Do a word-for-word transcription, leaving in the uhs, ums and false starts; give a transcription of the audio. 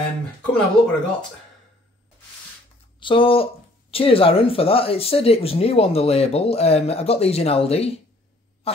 Um, come and have a look what I got. So, cheers Aaron for that. It said it was new on the label. Um, I got these in Aldi.